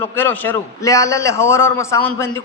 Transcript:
કર્યો શરૂ. લે આ લે લે, હવાર હવારમાં સાવંતભાઈ.